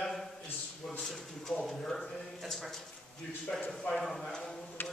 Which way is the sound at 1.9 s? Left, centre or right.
Centre.